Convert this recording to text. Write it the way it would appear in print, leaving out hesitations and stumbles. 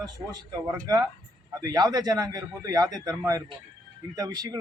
ಶೋಷಿತ ವರ್ಗ, ಅದು ಯಾವುದೇ ಜನಾಂಗ ಇರ್ಬೋದು, ಯಾವುದೇ ಧರ್ಮ ಇರ್ಬೋದು, ಇಂಥ ವಿಷಯಗಳು.